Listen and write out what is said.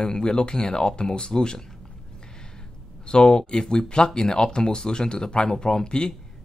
We are looking at the optimal solution. So if we plug in the optimal solution to the primal problem P,